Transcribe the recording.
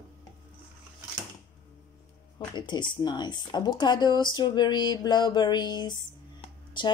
Hope it tastes nice. Avocado, strawberry, blueberries.